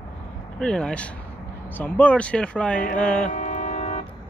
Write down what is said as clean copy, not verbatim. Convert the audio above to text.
Really nice. Some birds here fly.